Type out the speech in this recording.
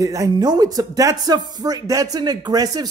I know that's an aggressive